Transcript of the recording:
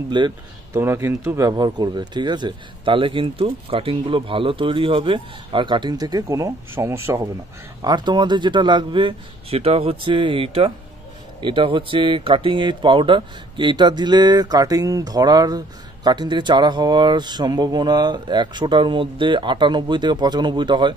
Blade তোমরা কিন্তু ব্যবহার করবে, ঠিক আছে? তাহলে কিন্তু কাটিংগুলো ভালো তৈরি হবে আর কাটিং থেকে কোনো সমস্যা হবে না। আর তোমাদের যেটা লাগবে সেটা হচ্ছে এইটা, এটা হচ্ছে cutting aid powder. এটা দিলে কাটিং ধরার, কাটিং থেকে চারা হওয়ার সম্ভাবনা 100টার মধ্যে 98 থেকে 95টা হয়।